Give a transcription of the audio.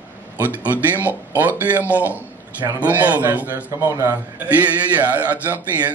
Udimo Channel Umolu. Ancestors, come on now. Yeah. I jumped in.